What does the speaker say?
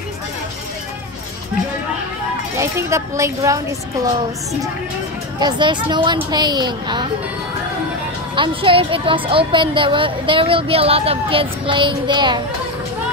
I think the playground is closed because there's no one playing. Huh? I'm sure if it was open, there will be a lot of kids playing there.